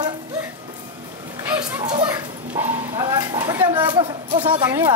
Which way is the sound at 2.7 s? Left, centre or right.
Centre.